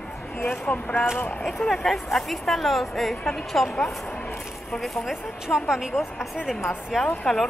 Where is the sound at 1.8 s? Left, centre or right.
Centre.